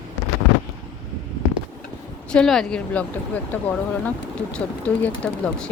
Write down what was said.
চলো, আজকের ব্লগটা খুব একটা বড় হলো না, একটু ছোট্টই একটা ব্লগ।